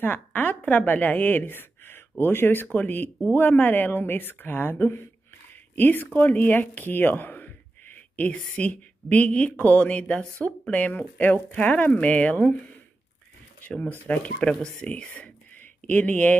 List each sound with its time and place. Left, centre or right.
0.0 s a woman's voice: left
13.8 s speech: left
14.4 s speech: centre